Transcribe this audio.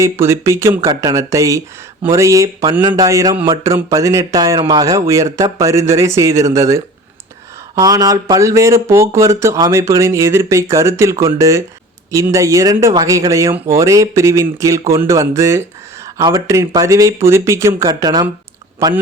புதுப்பிக்கும் கட்டணத்தை முறையே 12,000 மற்றும் 18,000ஆக உயர்த்த பரிந்துரை செய்திருந்தது. ஆனால் பல்வேறு போக்குவரத்து அமைப்புகளின் எதிர்ப்பை கருத்தில் கொண்டு இந்த இரண்டு வகைகளையும் ஒரே பிரிவின் கீழ் கொண்டு வந்து அவற்றின் பதிவை புதுப்பிக்கும் கட்டணம்.